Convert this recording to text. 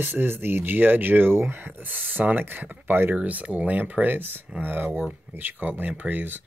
This is the G.I. Joe Sonic Fighters Lamprais, or I guess you call it Lamprais.